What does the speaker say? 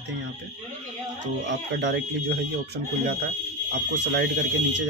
यहाँ पे, तो आपका डायरेक्टली जो है ये ऑप्शन खुल जाता है। आपको स्लाइड करके नीचे।